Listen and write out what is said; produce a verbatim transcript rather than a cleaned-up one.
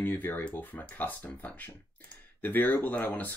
New variable from a custom function. The variable that I want to